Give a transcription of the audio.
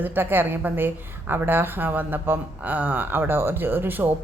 തൊഴുതിട്ടൊക്കെ ഇറങ്ങിയപ്പം എന്തേ അവിടെ വന്നപ്പം അവിടെ ഒരു ഷോപ്പ്.